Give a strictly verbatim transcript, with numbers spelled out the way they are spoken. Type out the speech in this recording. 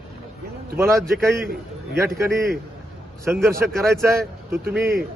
तुम्हाला जे काही या ठिकाणी संघर्ष करायचा आहे तो तुम्ही.